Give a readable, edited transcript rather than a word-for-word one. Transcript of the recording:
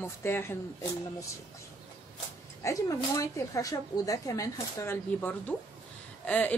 المفتاح الموسيقي. ادي مجموعة الخشب، وده كمان هشتغل بيه برضو.